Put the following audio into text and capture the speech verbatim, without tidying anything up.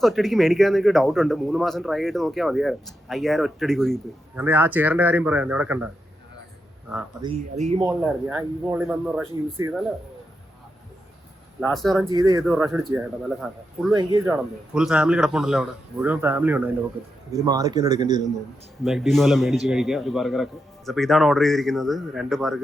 ഒറ്റയടിക്ക് മേടിക്കാന്ന് എനിക്ക് ഡൗട്ട് ഉണ്ട്. മൂന്ന് മാസം ട്രൈ ചെയ്തിട്ട് നോക്കിയാൽ മതിയായിരുന്നു. അയ്യായിരം ഒറ്റയടിക്ക് ഒഴുകിപ്പോയി. ഞാൻ ആ ചെയറിന്റെ കാര്യം പറയാം, അവിടെ കണ്ട. ആ അത് ഈ അത് ഈ മോളിലായിരുന്നു. ഞാൻ ഈ മോളിൽ വന്ന ഒരു പ്രാവശ്യം യൂസ് ചെയ്താലോ ലാസ്റ്റ് പ്രാവശ്യം ചെയ്ത് ചെയ്ത് ഒരു പ്രാവശ്യം കൂടി ചെയ്യാം കേട്ടോ. നല്ല സാധനം. ഫുൾ എൻഗേജ് ആണെന്ന് തോന്നുന്നു. ഫുൾ ഫാമിലി കിടപ്പുണ്ടല്ലോ അവിടെ. മുഴുവൻ ഫാമിലി ഉണ്ട് അതിന്റെ പക്കത്ത്. ഇവർ മാറിക്കാൻ എടുക്കേണ്ടി വരും തോന്നുന്നു. മെക്ഡിന്ന് വല്ല മേടിച്ച് കഴിക്കാം ഒരു ബർഗറൊക്കെ. അപ്പോൾ ഇതാണ് ഓർഡർ ചെയ്തിരിക്കുന്നത്, രണ്ട് ബർഗർ.